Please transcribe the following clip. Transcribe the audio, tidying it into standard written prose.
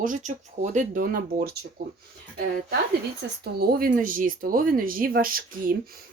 Ложечок входить до наборчику. Та дивіться, столові ножі. Столові ножі важкі.